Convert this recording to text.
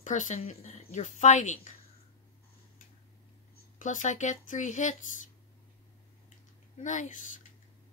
Person you're fighting. Plus I get 3 hits. Nice.